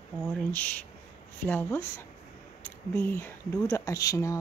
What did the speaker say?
Orange flowers. We do the archana.